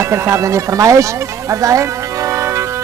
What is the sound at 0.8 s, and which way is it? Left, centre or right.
Speech, right.